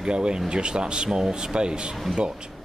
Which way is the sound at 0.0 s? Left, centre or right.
Right.